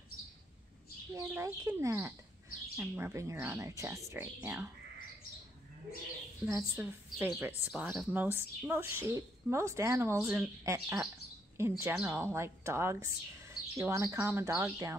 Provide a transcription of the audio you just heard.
You're liking that. I'm rubbing her on her chest right now. That's the favorite spot of most sheep, most animals in general, like dogs. If you want to calm a dog down,